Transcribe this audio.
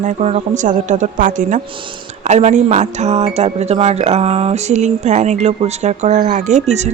কোনো রকম চাদর টাদর পাতি না। আলমারির মাথা, তারপরে তোমার সিলিং ফ্যান এগুলো পরিষ্কার করার আগে বিছানা।